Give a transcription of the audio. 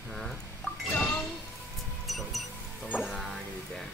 啊？中。中的啦，跟你讲。